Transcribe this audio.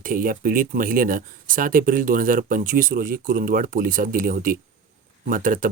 या पीडित महिलेनं 7 एप्रिल 2025 रोजी कुरुंदवाड पोलिसात दिली होती. मात्र.